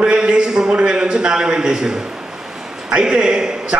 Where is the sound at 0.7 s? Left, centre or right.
Centre.